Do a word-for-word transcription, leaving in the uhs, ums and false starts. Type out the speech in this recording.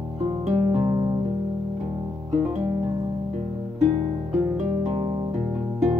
(no speech)